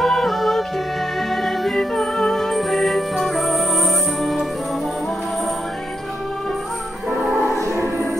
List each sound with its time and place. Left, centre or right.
0.0 s music: centre
7.4 s music: right